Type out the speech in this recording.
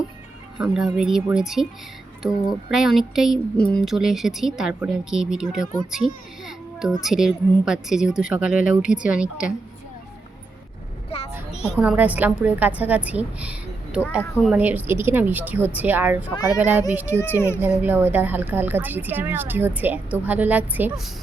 আমরা বেরিয়ে পড়েছি। তো প্রায় অনেকটাই চলে এসেছি, তারপরে আর কি এই ভিডিওটা করছি। তো ছেলের ঘুম পাচ্ছে, যেহেতু সকালবেলা উঠেছে অনেকটা। এখন আমরা ইসলামপুরের কাছাকাছি। তো এখন মানে এদিকে না বৃষ্টি হচ্ছে, আর সকালবেলা বৃষ্টি হচ্ছে, মেঘলা মেঘলা ওয়েদার, হালকা হালকা ঝিরিঝিরি বৃষ্টি হচ্ছে, এত ভালো লাগছে।